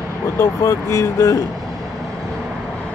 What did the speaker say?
What the fuck is that?